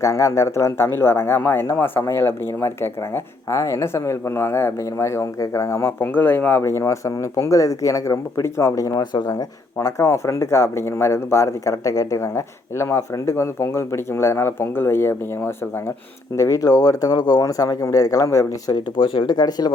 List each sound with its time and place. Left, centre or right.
0.0 s speech: left
3.5 s speech: left
6.6 s speech: left
16.3 s speech: left
18.7 s speech: left